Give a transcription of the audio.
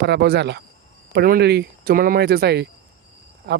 पराभव झाला. पण मंडळी, तुम्हाला माहीतच आहे.